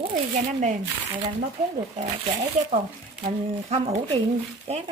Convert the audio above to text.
Thì cho nó mềm rồi mới cuốn được dễ, chứ còn mình không ủ thì tráng.